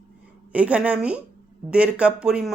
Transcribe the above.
এখানে আমি 1.5 কাপ পরিমাণ।